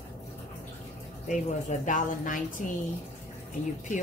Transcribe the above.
They was $1.19, and you peel.